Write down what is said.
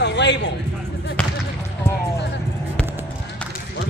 A label.